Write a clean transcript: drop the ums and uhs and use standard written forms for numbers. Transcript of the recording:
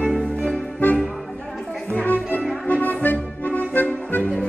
(no speech)